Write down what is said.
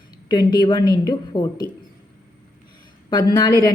21 into 40. 14.